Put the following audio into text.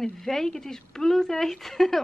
Week. Het is bloedheet.